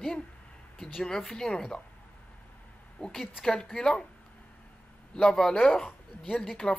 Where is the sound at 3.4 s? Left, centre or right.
Centre.